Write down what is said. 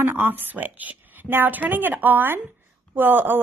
On-off switch. Now turning it on will